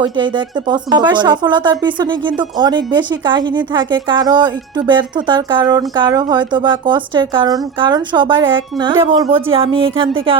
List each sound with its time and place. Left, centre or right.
0.0 s speech: centre